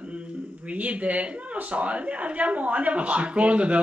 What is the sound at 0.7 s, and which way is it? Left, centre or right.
Speech, right.